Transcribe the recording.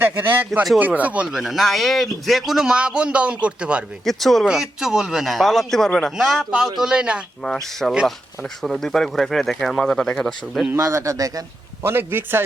দেখেন একবার কিচ্ছু বলবে না। কিচ্ছু বলবে না। না, এ যে কোনো মা বোন দহন করতে পারবে, কিচ্ছু বলবে না, কিচ্ছু বলবে না, পা লাত্তি মারবে না। না, পাও তোলে না। মাশাআল্লাহ, অনেক সুন্দর। দুই পারে ঘুরে ফিরে দেখেন আর মাজাটা দেখে দর্শকদের। মাজাটা দেখেন, অনেক বিগ সাইজ।